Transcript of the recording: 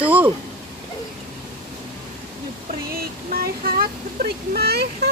Two. You break my heart, break my heart.